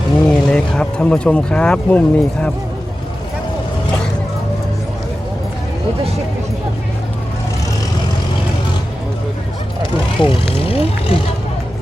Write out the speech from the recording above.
นี่เลยครับท่านผู้ชมครับ มุมนี้ครับ โอ้โห